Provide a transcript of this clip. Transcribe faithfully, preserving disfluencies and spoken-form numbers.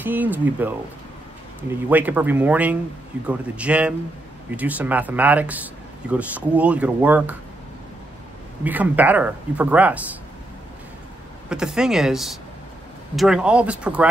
Routines we build. You know, you wake up every morning, you go to the gym, you do some mathematics, you go to school, you go to work. You become better, you progress. But the thing is, during all of this progression,